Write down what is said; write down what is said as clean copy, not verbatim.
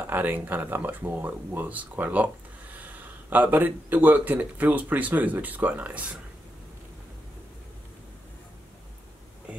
Adding kind of that much more, it was quite a lot. But it worked and it feels pretty smooth, which is quite nice.